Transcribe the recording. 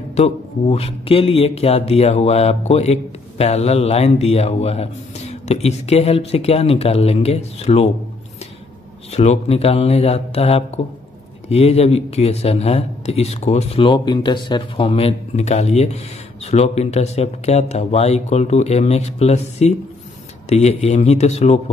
तो उसके लिए क्या दिया हुआ है आपको, एक पैरेलल लाइन दिया हुआ है। तो इसके हेल्प से क्या निकाल लेंगे, स्लोप। स्लोप निकालने जाता है आपको। ये जब इक्वेशन है तो इसको slope intercept form में निकालिए। स्लोप इंटरसेप्ट क्या था, y equal to m x plus c, तो ये m ही तो स्लोप।